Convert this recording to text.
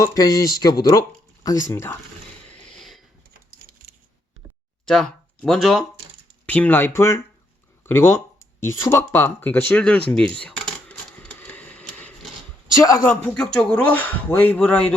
변신시켜 보도록 하겠습니다. 자, 먼저 빔 라이플 그리고 이 수박바, 그러니까 shield를 준비해주세요. 자, 그럼 본격적으로 웨이브라이더.